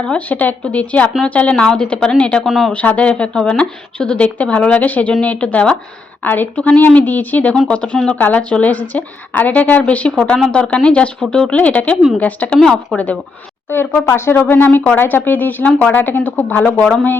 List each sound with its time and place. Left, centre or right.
0.0 s speech: centre
0.3 s speech: left
2.4 s speech: centre
2.7 s a woman's voice: left
7.7 s speech: centre
12.5 s speech: centre
13.7 s speech: left
14.3 s a woman's voice: left